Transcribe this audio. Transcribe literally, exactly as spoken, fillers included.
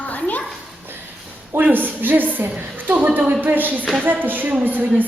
Аня. Олюсь, вже все. Хто готовий перший сказати, що йому сьогодні?